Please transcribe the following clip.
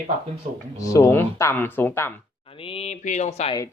ปรับขึ้นสูง สูงต่ำสูงต่ำอันนี้พี่ต้องใส่